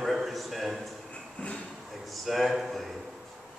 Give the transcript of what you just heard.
Represent exactly.